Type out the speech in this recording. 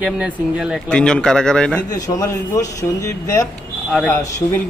কেমনে সিঙ্গেল একলা? তিনজন কারা কারা না? এই যে সমরেশ ঘোষ, সঞ্জীব দেব আর সুবীর।